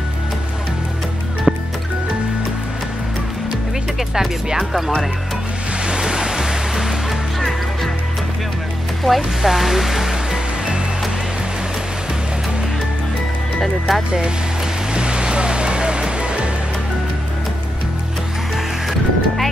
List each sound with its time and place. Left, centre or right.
1.5 s music: centre
4.1 s speech: centre
5.9 s music: right
7.3 s music: centre
9.0 s speech: centre
13.6 s speech: centre
15.0 s music: right
18.9 s music: centre